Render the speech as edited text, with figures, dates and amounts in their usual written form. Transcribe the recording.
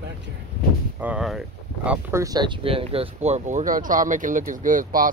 Back there. All right. I appreciate you being a good sport, but we're going to try to make it look as good as possible.